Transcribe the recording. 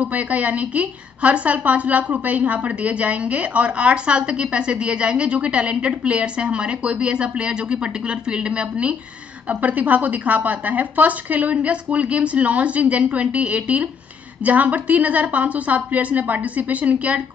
रुपए का, यानी कि हर साल 5 लाख रुपए यहाँ पर दिए जाएंगे और 8 साल तक ये पैसे दिए जाएंगे जो कि टैलेंटेड प्लेयर्स हैं हमारे, कोई भी ऐसा प्लेयर जो कि पर्टिकुलर फील्ड में अपनी प्रतिभा को दिखा पाता है। First Khelo India School Games launched in Jan 2018, जहां पर 3507 प्लेयर्स ने पार्टिसिपेशन किया।